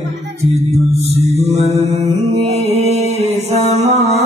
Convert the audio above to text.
कि दुश्मन ज़माना।